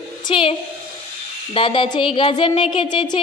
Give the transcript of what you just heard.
છે. દાદા છે એ ગાજરને ખેંચે છે.